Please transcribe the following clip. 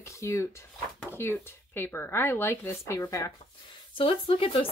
Cute, cute paper. I like this paper pack. So let's look at those.